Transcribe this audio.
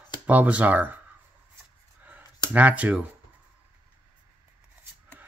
Bulbasaur. Natu.